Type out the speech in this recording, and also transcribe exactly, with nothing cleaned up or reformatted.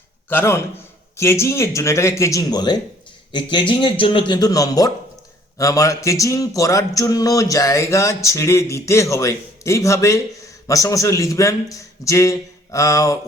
কারণ কেজিংয়ের জন্য, এটাকে কেজিং বলে, এই কেজিংয়ের জন্য কিন্তু নম্বর, আমার কেজিং করার জন্য জায়গা ছেড়ে দিতে হবে। এইভাবে মাস্টারমশাই লিখবেন যে।